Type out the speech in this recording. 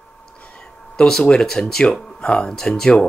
都是为了成就啊，成就。